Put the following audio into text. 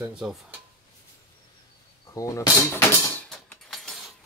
Sense of corner pieces.